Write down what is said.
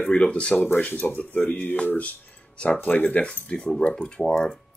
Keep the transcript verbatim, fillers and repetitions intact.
Rid of the celebrations of the thirty years, start playing a def- different repertoire.